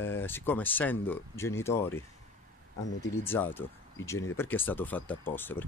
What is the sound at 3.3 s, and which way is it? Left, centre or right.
Speech, centre.